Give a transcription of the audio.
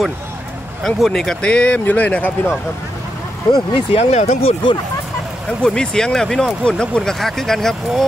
ทั้งพุ่นนี่ก็เต็มอยู่เลยนะครับ พี่น้องครับ เฮ้ย มีเสียงแล้วทั้งพุ่น พุ่น ทั้งพุ่นมีเสียงแล้วพี่น้อง พุ่น ทั้งพุ่นก็คักคือกันครับ โอ